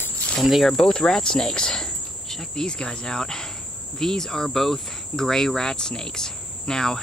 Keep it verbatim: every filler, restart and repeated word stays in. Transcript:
And they are both rat snakes. Check these guys out. These are both gray rat snakes. Now,